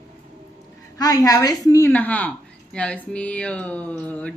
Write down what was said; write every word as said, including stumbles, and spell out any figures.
हा, ह्यावेळेस मी ना, हा, ह्यावेळेस मी.